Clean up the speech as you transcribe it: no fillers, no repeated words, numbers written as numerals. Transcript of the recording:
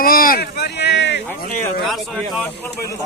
451 કોણ બોલ્યું?